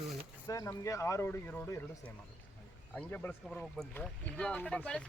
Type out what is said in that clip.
Sir, ನಮಗೆ ಆ road ಈ ರೋಡು ಎರಡು ಸೇಮ್ ಆಗುತ್ತೆ. ಹಂಗೆ ಬಳಸ್ಕೊಬರ್ಬೇಕು ಬಂದ್ರೆ ಇದು ಹಂಗೆ ಬಳಸ್ಕೊ.